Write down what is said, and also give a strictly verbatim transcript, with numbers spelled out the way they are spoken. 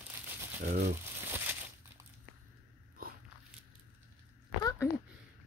Oh.